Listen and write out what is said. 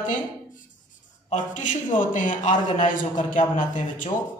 हैं और टिश्यू जो होते हैं ऑर्गेनाइज होकर क्या बनाते हैं बच्चों?